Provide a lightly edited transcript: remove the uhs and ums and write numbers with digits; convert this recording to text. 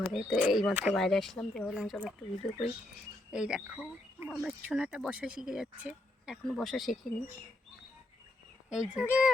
ঘরে। তো এইমাত্র বাইরে আসলাম, তো ভাবলাম চলো একটু ভিডিও করি। এই দেখো আমার সোনাটা বসা শিখে যাচ্ছে, এখনো বসা শেখেনি। এই যে।